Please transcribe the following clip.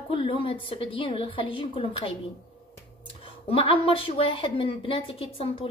كلهم هاد السعوديين ولا الخليجيين كلهم خايبين. وما عمر شي واحد من البنات اللي كيتصنتوا.